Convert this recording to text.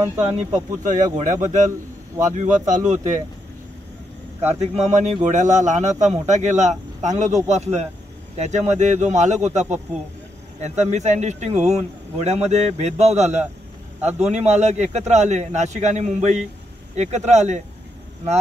आणि पप्पूचं या घोड्याबद्दल वादविवाद चालू होते. कार्तिक मामानी घोड्याला लहानाचा मोठा केला, चांगलं जोपासलं. त्याच्यामध्ये जो मालक होता पप्पू, यांचा मिसअंडरस्टँडिंग होऊन घोड्यामध्ये भेदभाव झाला. आज दोन्ही मालक एकत्र आले, नाशिक आणि मुंबई एकत्र आले.